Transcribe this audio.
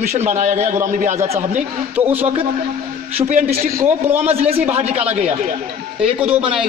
Commission बनाया गया गुलाम नबी आज़ाद साहब ने, तो उस वक्त शोपियां डिस्ट्रिक्ट को पुलवामा ज़िले से बाहर निकाला गया, एक को दो बनाए।